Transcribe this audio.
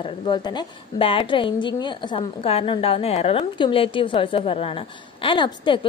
അതുപോലെ തന്നെ bad ranging കാരണം ഉണ്ടാകുന്ന എററും cumulative source of എററാണ്. And obstacle.